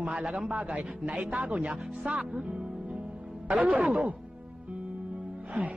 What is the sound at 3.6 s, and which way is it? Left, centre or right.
Speech, right.